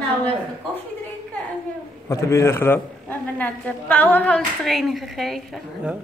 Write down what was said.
Nou even koffie drinken en zo. Wat hebben jullie gedaan? We hebben net de Powerhouse training gegeven. Ja.